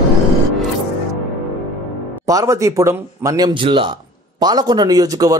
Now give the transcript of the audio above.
పార్వతీపురం మన్యం జిల్లా పాలకొండ నియోజకవర్గం.